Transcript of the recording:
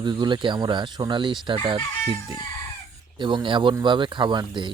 মুরগিগুলোকে আমরা সোনালি starter feed দিই এবং এমনভাবে খাবার দেই।